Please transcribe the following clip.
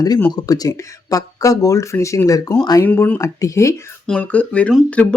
மாதிரி முகப்பு செயின் பக்கா கோல்டு ஃபினிஷிங்கில் இருக்கும். ஐம்பொன் அட்டிகை உங்களுக்கு வெறும்.